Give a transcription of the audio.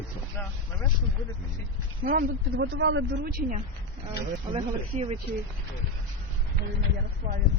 Да, на весну буде, пишіть. Ми вам тут підготували доручення, Олег Олексійович і Галина Ярославівна.